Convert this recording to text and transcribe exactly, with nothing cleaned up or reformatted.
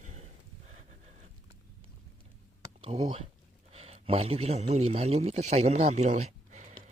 โอ้ยหมานอยู่พี่น้องมือนี่หมานอยู่มีแต่ใส่งามๆพี่น้องเลย